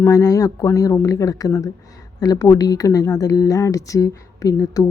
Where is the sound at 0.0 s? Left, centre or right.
Left.